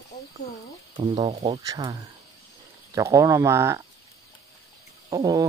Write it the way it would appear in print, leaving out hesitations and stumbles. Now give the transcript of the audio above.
Tuần đó có cha cho có nó mà ô.